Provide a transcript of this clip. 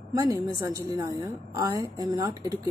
My name is Anjali Nair. I am an art educator.